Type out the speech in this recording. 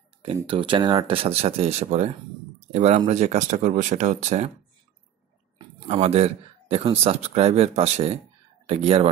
কিন্তু চ্যানেল আর্টটার সাথে সাথে এসে পড়ে। এবার আমরা যে কাজটা করব সেটা হচ্ছে আমাদের দেখুন সাবস্ক্রাইবের পাশে একটা গিয়ার।